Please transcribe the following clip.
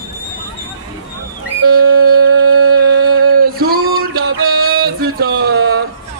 Sundabezitha.